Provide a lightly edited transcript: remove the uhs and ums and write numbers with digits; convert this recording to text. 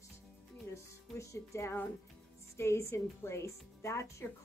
You just squish it down, stays in place. That's your